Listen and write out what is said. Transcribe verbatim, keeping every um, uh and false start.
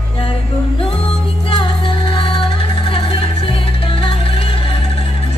Dari gunung hingga ke laut, setiap inci tanah ini.